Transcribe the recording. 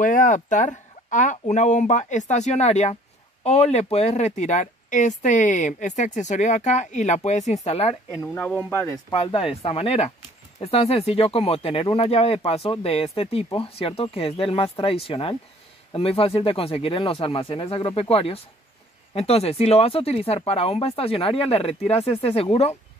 Puede adaptar a una bomba estacionaria o le puedes retirar este accesorio de acá y la puedes instalar en una bomba de espalda de esta manera. Es tan sencillo como tener una llave de paso de este tipo, ¿cierto? Que es del más tradicional. Es muy fácil de conseguir en los almacenes agropecuarios. Entonces, si lo vas a utilizar para bomba estacionaria, le retiras este seguro.